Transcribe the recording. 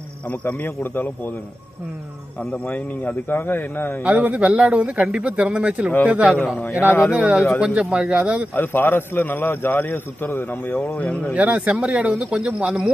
நம்ம கம்மியாக கொடுத்தாலும் போதுங்க. அந்த மாதிரி நீங்க அதுக்காக என்ன, அது வந்து வெள்ளாடு வந்து கண்டிப்பா திறந்த மேய்ச்சல் விட்டே தான் ஆகணும். ஏன்னா அது வந்து கொஞ்சம் அதாவது அது ஃபாரஸ்ட்ல நல்லா ஜாலியா சுத்துறது. நம்ம எவ்வளவு எங்க, ஏன்னா செம்மறியாடு வந்து கொஞ்சம் அந்த.